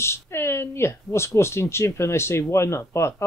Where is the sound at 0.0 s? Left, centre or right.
Left.